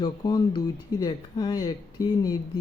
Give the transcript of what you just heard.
যখন দুইটি রেখা একটি নির্দিষ্ট।